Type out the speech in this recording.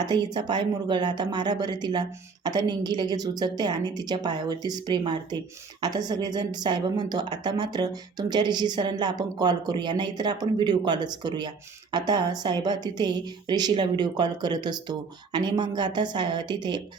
आता हिचा पाय मुरगळला, आता मारा बरं तिला. आता निंगी लगेच उचकते आणि तिच्या पायावरती स्प्रे मारते. आता सगळेजण, साहेबा म्हणतो, आता मात्र तुमच्या ऋषी सरांना आपण कॉल करूया, नाहीतर आपण व्हिडिओ कॉलच करूया. आता साहेबा तिथे ऋषीला व्हिडिओ कॉल करत असतो आणि मग आता तिथे.